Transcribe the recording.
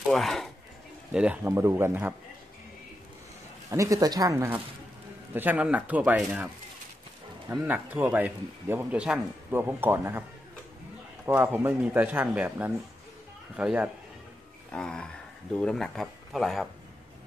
โอ้ย เดี๋ยวเรามาดูกันนะครับ อันนี้คือตาชั่งนะครับ ตาชั่งน้ำหนักทั่วไปนะครับ น้ำหนักทั่วไปเดี๋ยวผมจะชั่งตัวผมก่อนนะครับ เพราะว่าผมไม่มีตาชั่งแบบนั้น ขออนุญาต ดูน้ำหนักครับ เท่าไหร่ครับ